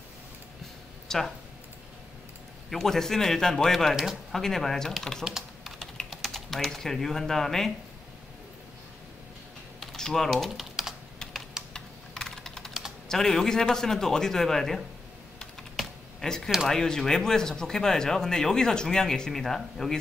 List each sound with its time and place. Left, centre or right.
1.0 s a sound: centre
2.7 s speech: centre
3.9 s speech: centre
4.3 s speech: centre
5.2 s typing: centre
6.0 s speech: centre
9.9 s speech: centre
10.5 s typing: centre
11.7 s computer keyboard: centre
13.1 s speech: centre
15.7 s typing: centre
16.3 s speech: centre